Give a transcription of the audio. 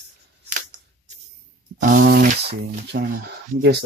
Let's see. I'm trying to. I guess.